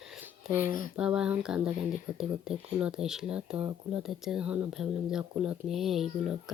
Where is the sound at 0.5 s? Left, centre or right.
Left.